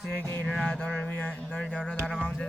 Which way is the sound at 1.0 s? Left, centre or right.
Left.